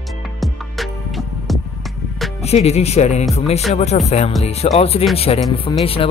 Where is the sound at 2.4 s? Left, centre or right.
Left.